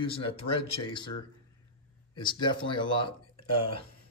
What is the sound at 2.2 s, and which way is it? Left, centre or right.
Speech, centre.